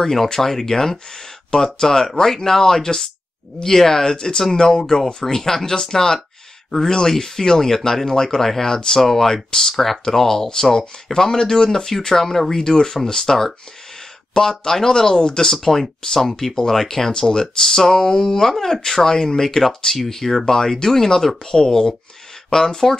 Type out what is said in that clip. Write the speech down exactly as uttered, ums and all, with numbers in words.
You know, try it again. But uh, right now, I just, yeah, it's, it's a no-go for me. I'm just not really feeling it, and I didn't like what I had, so I scrapped it all. So if I'm gonna do it in the future, I'm gonna redo it from the start. But I know that'll disappoint some people that I canceled it, so I'm gonna try and make it up to you here by doing another poll. But unfortunately,